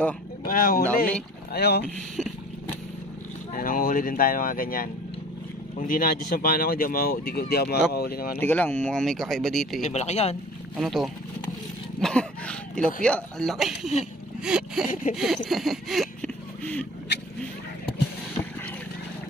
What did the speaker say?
Oh, Huli. Dami. Ayo. Ayan, nanguhuli din tayo ng mga ganyan. Kung di na-adjust ang pana ko, di ako makakahuli ng ano. Teka lang, mukhang may kakaiba dito eh. Ay, malaki yan. Ano to? Tilapia, ang laki.